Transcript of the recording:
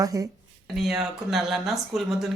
आहे. आणि कुणाला ना स्कूलमधून.